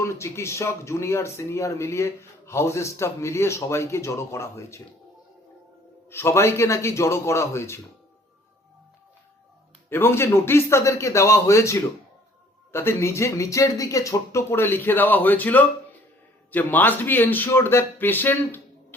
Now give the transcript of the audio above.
চিকিৎসক, junior senior মিলিয়ে, house staff মিলিয়ে সবাইকে জড়ো করা হয়েছিল। সবাইকে নাকি জড়ো করা হয়েছিল এবং যে নোটিশ তাদেরকে দেওয়া হয়েছিল, তাতে নিচের দিকে ছোট্ট করে লিখে দেওয়া হয়েছিল যে must be ensured that patient.